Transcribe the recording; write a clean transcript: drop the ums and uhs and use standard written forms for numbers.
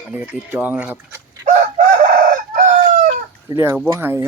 อันนี้ก็ติดจองแล้วครับ ที่แรกก็บ่ให้